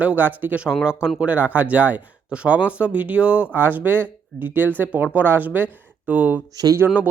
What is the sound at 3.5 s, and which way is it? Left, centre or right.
Speech, right.